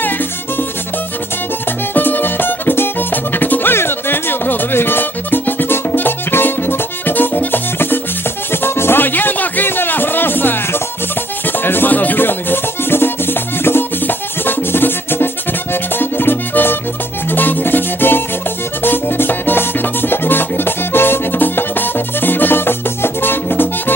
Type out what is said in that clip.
Mira, Dios Rodríguez. Oyendo aquí de la Rosa, hermanos Leones.